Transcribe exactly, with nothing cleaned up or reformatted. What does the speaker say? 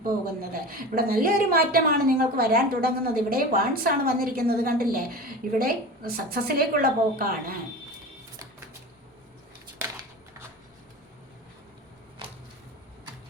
പോകുന്നത്. ഇവിടെ നല്ലൊരു മാറ്റമാണ് നിങ്ങൾക്ക് വരാൻ തുടങ്ങുന്നത്. ഇവിടെ വാൺസ് ആണ് വന്നിരിക്കുന്നത്, കണ്ടില്ലേ? ഇവിടെ സക്സസ്സിലേക്കുള്ള പോക്കാണ്.